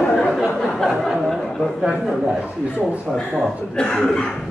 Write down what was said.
But nevertheless, he's also part of the group.